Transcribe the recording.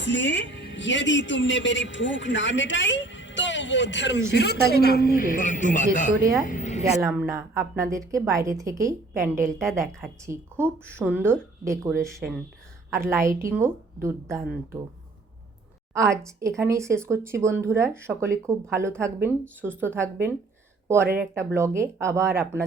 इसलिए यदि तुमने मेरी भूख ना मिटाई तो वो धर्म विरुद्ध শিবকালী होगा। মন্দিরের ভেতরে আর গেলাম না, আপনাদেরকে বাইরে থেকেই প্যান্ডেলটা দেখাচ্ছি। খুব সুন্দর ডেকোরেশন আর লাইটিংও দুর্দান্ত। আজ এখানেই শেষ করছি বন্ধুরা, সকলে খুব ভালো থাকবেন, সুস্থ থাকবেন। পরের একটা ব্লগে আবার আপনাদের।